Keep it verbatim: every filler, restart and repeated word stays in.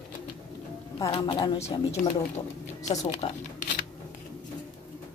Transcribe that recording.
Parang malano siya, medyo maluto sa suka.